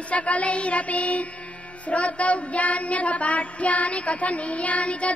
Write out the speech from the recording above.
सकलैरपि। श्रोतव्यान्यथ पाठ्यानि कथनीयानि च।